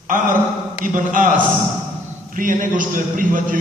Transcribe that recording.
Amr ibn As, prije nego što je prihvatio